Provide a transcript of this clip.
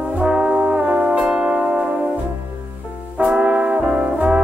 (no speech)